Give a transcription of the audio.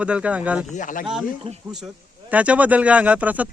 बद्दल काय सांगाल? आम्ही खूप खुश आहोत. त्याच्याबद्दल काय सांगाल प्रसाद?